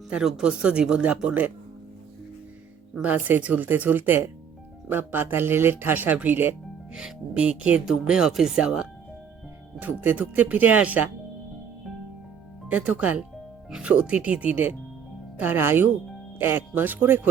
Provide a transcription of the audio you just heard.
তার অভ্যস্ত জীবনযাপনে। বাসে ঝুলতে ঝুলতে বা পাতাল রেলের ঠাসা ভিড়ে বেঁকে দুমড়ে অফিস যাওয়া, ধুকতে ধুকতে ফিরে আসা। এতকাল প্রতিটি দিনে তার আয়ু এক মাস করে।